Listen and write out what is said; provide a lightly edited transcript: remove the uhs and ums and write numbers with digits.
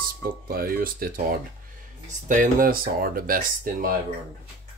But I used it hard. Stainless are the best in my world.